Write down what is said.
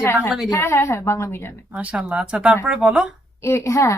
Bangla medium? হ্যাঁ, বাংলা মিডিয়ামে। মাশাআল্লাহ। আচ্ছা, তারপরে বলো। হ্যাঁ।